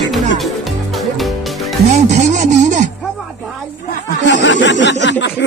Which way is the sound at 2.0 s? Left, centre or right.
Right.